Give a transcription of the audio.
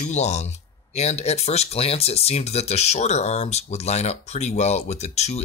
Too long. And at first glance, it seemed that the shorter arms would line up pretty well with the 2